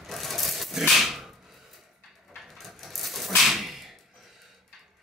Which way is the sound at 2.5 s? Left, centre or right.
Centre.